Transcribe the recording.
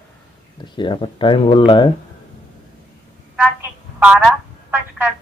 देखिए यहाँ पर टाइम बोल रहा है। रात के 12 बजकर।